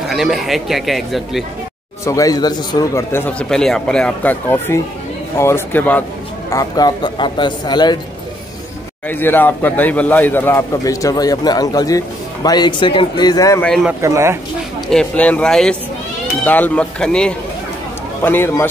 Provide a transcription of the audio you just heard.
खाने में है क्या क्या exactly. So guys इधर से शुरू करते हैं। सबसे पहले यहाँ पर है आपका कॉफ़ी और उसके बाद आपका आता है सैलड। गाइस ये रहा आपका दही भल्ला, इधर रहा आपका वेजिटेबल। ये अपने अंकल जी, भाई एक सेकंड प्लीज़ है, माइंड मत करना है। ये प्लेन राइस, दाल मखनी, पनीर।